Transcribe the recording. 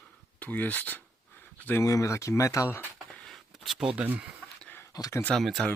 Tu jest, zdejmujemy taki metal pod spodem. Odkręcamy cały.